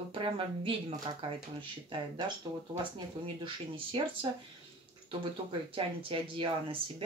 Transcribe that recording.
Прямо ведьма какая-то он считает, да, что вот у вас нету ни души, ни сердца, что вы только тянете одеяло на себя.